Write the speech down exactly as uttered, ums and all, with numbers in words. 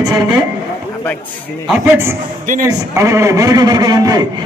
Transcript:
சேர்ந்த அபெக்ஸ் தினேஷ் அவர்களை வருக வருக என்று.